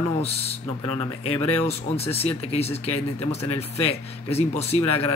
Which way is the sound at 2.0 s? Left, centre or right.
Centre.